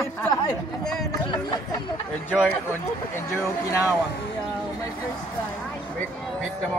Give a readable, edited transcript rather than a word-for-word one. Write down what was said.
Enjoy, enjoy Okinawa. Yeah, my first time. Make the